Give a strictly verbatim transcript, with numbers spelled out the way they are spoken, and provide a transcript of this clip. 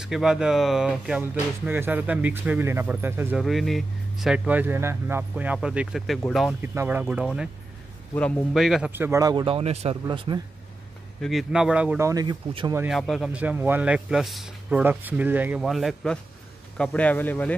इसके बाद आ, क्या बोलते हैं, उसमें कैसा रहता है, मिक्स में भी लेना पड़ता है, ऐसा ज़रूरी नहीं सेट वाइज लेना है। मैं आपको यहाँ पर देख सकते हैं गोडाउन, कितना बड़ा गोडाउन है, पूरा मुंबई का सबसे बड़ा गोडाउन है सरप्लस में, क्योंकि इतना बड़ा गोडाउन है कि पूछो मत। यहाँ पर कम से कम one lakh plus products मिल जाएंगे, वन लाख प्लस कपड़े अवेलेबल है।